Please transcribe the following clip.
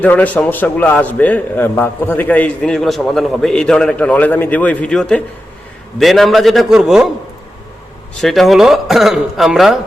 ধরনের সমস্যাগুলো আসবে বা কোথা থেকে এই জিনিসগুলো সমাধান হবে, এই ধরনের একটা নলেজ আমি দেবো এই ভিডিওতে। দেন আমরা যেটা করব সেটা হলো আমরা